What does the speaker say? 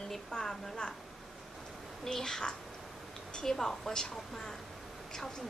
ลิปบาล์มแล้วล่ะ นี่ค่ะ ที่บอกว่าชอบมาก ชอบจ